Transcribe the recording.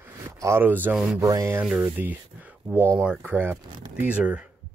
AutoZone brand or the Walmart crap. These are